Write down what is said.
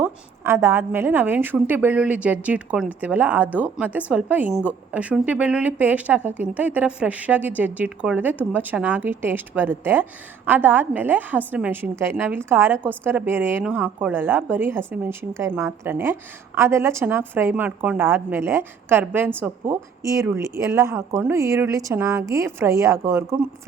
ಅದಾದಮೇಲೆ ನಾವೇನು ಶುಂಠಿ ಬೆಳ್ಳುಳ್ಳಿ ಜಜ್ಜಿ ಇಟ್ಕೊಂಡಿರ್ತೀವಲ್ಲ ಅದು, ಮತ್ತು ಸ್ವಲ್ಪ ಇಂಗು. ಶುಂಠಿ ಬೆಳ್ಳುಳ್ಳಿ ಪೇಸ್ಟ್ ಹಾಕೋಕ್ಕಿಂತ ಈ ಥರ ಫ್ರೆಶ್ಶಾಗಿ ಜಜ್ಜಿಟ್ಕೊಳ್ಳೋದೇ ತುಂಬ ಚೆನ್ನಾಗಿ ಟೇಸ್ಟ್ ಬರುತ್ತೆ. ಅದಾದಮೇಲೆ ಹಸಿರು ಮೆಣಸಿನ್ಕಾಯಿ, ನಾವಿಲ್ಲಿ ಖಾರಕ್ಕೋಸ್ಕರ ಬೇರೆ ಏನೂ ಹಾಕ್ಕೊಳ್ಳಲ್ಲ, ಬರೀ ಹಸಿರು ಮೆಣಸಿನ್ಕಾಯಿ ಮಾತ್ರನೇ. ಅದೆಲ್ಲ ಚೆನ್ನಾಗಿ ಫ್ರೈ ಮಾಡ್ಕೊಂಡು ಆದಮೇಲೆ ಕರ್ಬೇವಿನ ಸೊಪ್ಪು, ಈರುಳ್ಳಿ ಎಲ್ಲ ಹಾಕ್ಕೊಂಡು ಈರುಳ್ಳಿ ಚೆನ್ನಾಗಿ ಫ್ರೈ ಆಗೋವರೆಗೂ.